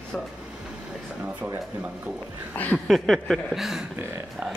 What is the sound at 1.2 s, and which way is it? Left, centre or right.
Speech, right.